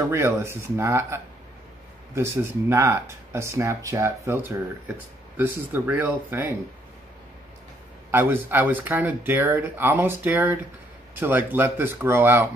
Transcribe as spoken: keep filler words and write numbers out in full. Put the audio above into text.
Real. This is not, this is not a Snapchat filter. It's, this is the real thing. I was, I was kind of dared, almost dared to like let this grow out.